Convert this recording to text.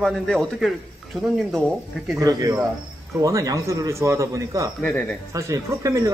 봤는데 어떻게 준호님도 뵙게 되었습니다. 저 워낙 양수류를 좋아하다 보니까 네네네. 사실 프로패밀리.